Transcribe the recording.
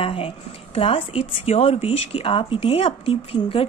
है। Class, it's your wish कि आप इन्हें अपनी फिंगर।